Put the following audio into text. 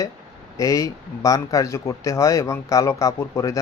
এই বান কার্য করতে হয় এবং কালো কাপড় পরিধান।